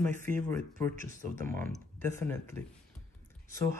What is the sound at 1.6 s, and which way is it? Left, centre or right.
Speech, centre.